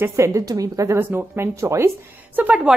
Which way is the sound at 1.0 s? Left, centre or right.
Right.